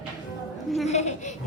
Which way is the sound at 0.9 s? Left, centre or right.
Left.